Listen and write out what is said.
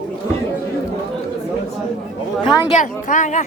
Kaan gel. Kaan gel.